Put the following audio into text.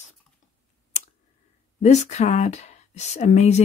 This card is amazing.